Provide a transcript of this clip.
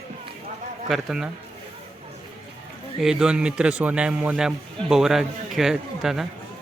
करताना. हे दोन मित्र सोन्या मोन्या भोवरा खेळताना.